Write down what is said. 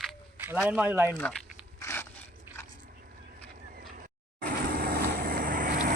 લાઈનમાં આવ્યું, લાઈનમાં.